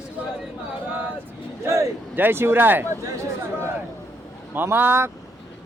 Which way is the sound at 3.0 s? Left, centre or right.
Right.